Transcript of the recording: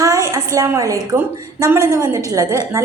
Hi, അസ്സലാമു അലൈക്കും. നമ്മളിന്ന് വന്നിട്ടുള്ളത് നല്ല